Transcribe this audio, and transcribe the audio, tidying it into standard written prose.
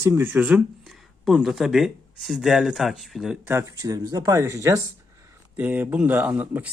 Bir çözüm. Bunu da tabii siz değerli takipçilerimizle paylaşacağız. Bunu da anlatmak.